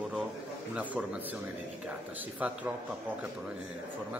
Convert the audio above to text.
Una formazione dedicata. Si fa troppa poca formazione.